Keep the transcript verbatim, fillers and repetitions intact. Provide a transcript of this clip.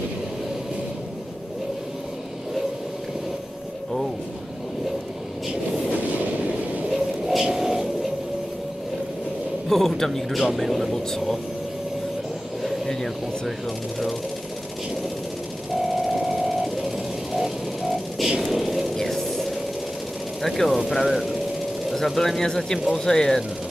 Oh. Oh, tam někdo dal minu nebo co? Že nějak moc rychle umřel. Yes. Tak jo, právě zabili mě zatím pouze jedno.